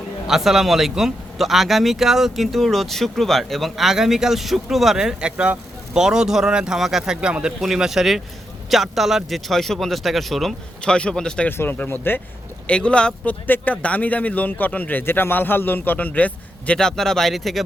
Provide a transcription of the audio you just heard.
আসসালামু আলাইকুম। তো আগামীকাল কিন্তু রোজ শুক্রবার এবং আগামীকাল শুক্রবারের একটা বড় ধরনের ধামাকা থাকবে আমাদের পূর্ণিমা শাড়ির চারতলার যে 650 টাকার শোরুম, 650 টাকার শোরুমটার মধ্যে। এগুলা প্রত্যেকটা দামি দামি loan cotton dress, যেটা মালহার loan cotton dress, যেটা আপনারা বাইরে থেকে